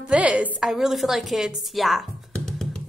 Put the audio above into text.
This, I really feel like it's, yeah.